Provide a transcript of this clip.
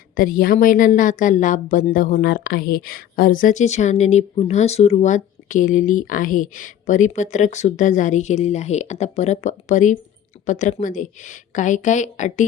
तर या महिलांना आता लाभ बंद होणार आहे. अर्जाची छाननी पुन्हा सुरुवात केलेली आहे. परिपत्रकसुद्धा जारी केलेलं आहे. आता परिपत्रकमध्ये काय काय अटी.